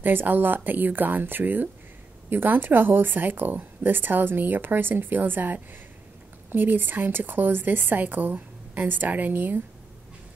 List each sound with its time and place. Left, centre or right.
0.0 s speech: right